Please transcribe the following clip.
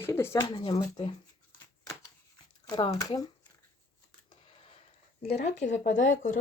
І досягнення мети. Раки. Для раків випадає король.